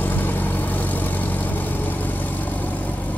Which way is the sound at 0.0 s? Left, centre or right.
Left.